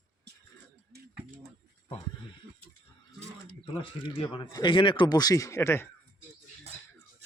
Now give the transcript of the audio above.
তোলা সিঁড়ি দিয়ে বানাইছে। এখানে একটু বসি এটা।